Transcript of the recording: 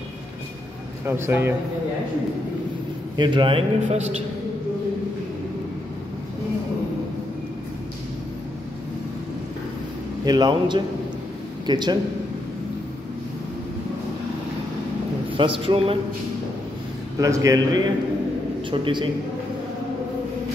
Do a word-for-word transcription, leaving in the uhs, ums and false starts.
अब सही है। ये ड्राइंग है फर्स्ट। ये लाउंज है, kitchen, first room है, प्लस गैलरी है छोटी सी।